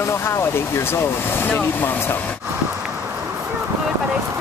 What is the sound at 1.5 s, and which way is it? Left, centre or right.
Speech, left.